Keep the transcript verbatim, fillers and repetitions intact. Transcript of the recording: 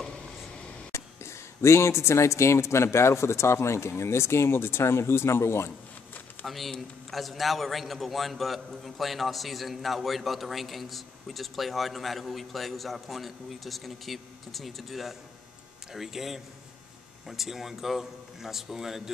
Leading into tonight's game, it's been a battle for the top ranking, and this game will determine who's number one. I mean, as of now, we're ranked number one, but we've been playing all season, not worried about the rankings. We just play hard no matter who we play, who's our opponent. We're just gonna keep, continue to do that. Every game, one team, one goal, and that's what we're gonna do.